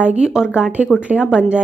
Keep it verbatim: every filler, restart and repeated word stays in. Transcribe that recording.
आएगी और गांठें गुठलियाँ बन जाएगी।